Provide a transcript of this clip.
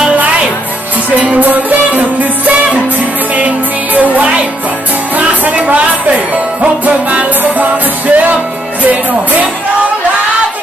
Life. She said, no one no kissing until you make me your wife. My honey, my baby, don't put my love upon the shelf. Said no heaven, no life.